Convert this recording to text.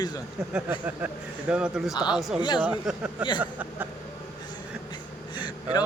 Reason. You don't want to lose the house also. Yes, yeah. You know.